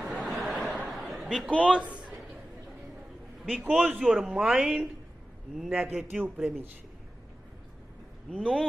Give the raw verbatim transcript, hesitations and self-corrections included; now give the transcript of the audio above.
Because because your mind negative પ્રેમી છે. નો.